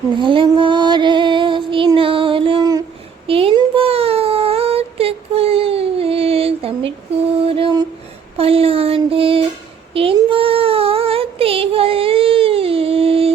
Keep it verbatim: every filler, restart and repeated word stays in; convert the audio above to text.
நலம் வாழ இந்நாளும் என் வாழ்த்துக்கள். தமிழ் கூறும் பல்லாண்டு என் வார்த்தைகள்.